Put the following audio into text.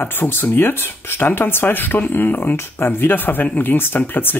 Hat funktioniert, stand dann 2 Stunden und beim Wiederverwenden ging es dann plötzlich.